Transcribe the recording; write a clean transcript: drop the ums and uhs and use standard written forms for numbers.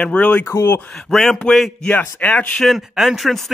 Really cool. Rampway, yes. Action, entrance.